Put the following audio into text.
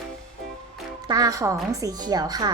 ตาของสีเขียวค่ะ